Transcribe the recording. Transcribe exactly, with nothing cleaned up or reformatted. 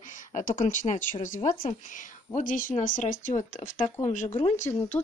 только начинают еще развиваться. Вот здесь у нас растет в таком же грунте, но тут